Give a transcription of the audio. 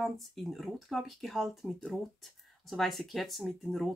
In Rot, glaube ich, gehalten, mit Rot, also weiße Kerzen mit den